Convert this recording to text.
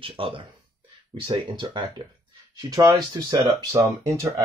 Other. We say interactive. She tries to set up some interactive.